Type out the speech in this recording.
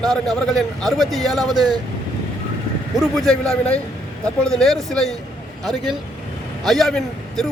நாராயண் அவர்களின் 67வது குரு பூஜை விழாவினை தற்பொழுது நேரு சிலை அருகில் ஐயாவின் திரு.